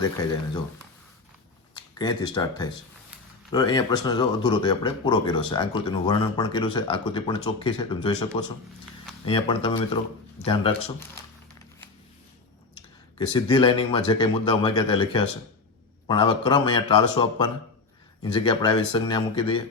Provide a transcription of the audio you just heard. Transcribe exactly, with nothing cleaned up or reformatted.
દેખાઈ જાય ને જો ક્યાંથી સ્ટાર્ટ થાય છે. બરાબર, અહીંયા પ્રશ્ન જો અધૂરો તો એ આપણે પૂરો કર્યો છે. આકૃતિનું વર્ણન પણ કર્યું છે, આકૃતિ પણ ચોખ્ખી છે, તમે જોઈ શકો છો. અહીંયા પણ તમે મિત્રો ધ્યાન રાખશો કે સીધી લાઇનિંગમાં જે કંઈ મુદ્દાઓ માગ્યા ત્યાં લખ્યા છે, પણ આવા ક્રમ અહીંયા ટાળશો આપવાના. એની જગ્યાએ આપણે આવી સંજ્ઞા મૂકી દઈએ.